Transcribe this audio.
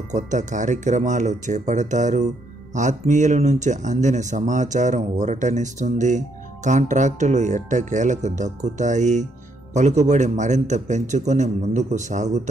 కొత్త కార్యక్రమాలు చేపడతారు. ఆత్మీయుల నుంచి అందిన సమాచారం ఊరటనిస్తుంది. కాంట్రాక్టులు ఎట్టకేలకు దక్కుతాయి. పలుకుబడి మరింత పెంచుకొని ముందుకు సాగుతారు.